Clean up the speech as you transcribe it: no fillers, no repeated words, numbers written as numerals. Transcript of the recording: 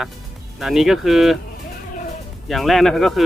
ด่านนี้ก็คือ อย่างแรกนะครับก็คือ